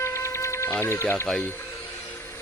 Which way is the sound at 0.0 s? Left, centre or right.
Left.